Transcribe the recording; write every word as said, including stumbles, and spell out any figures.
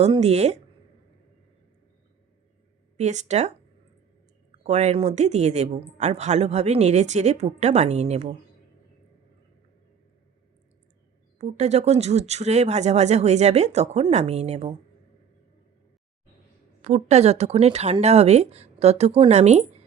দিয়ে পেস্টটা কড়াইয়ের মধ্যে দিয়ে দেব আর ভালোভাবে নেড়ে চেড়ে পুরটা বানিয়ে নেব। পুরটা যখন ঝুরঝুরে ভাজা ভাজা হয়ে যাবে তখন নামিয়ে নেব। পুরটা যতক্ষণে ঠান্ডা হবে ততক্ষণ আমি।